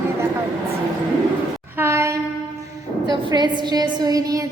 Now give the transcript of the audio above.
দেখা হচ্ছে। হাই, তো ফ্রেশ ট্রেশ হয়ে নিয়ে।